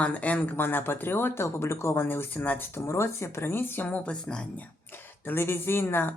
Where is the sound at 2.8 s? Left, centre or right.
Left; by 4.6 s centre.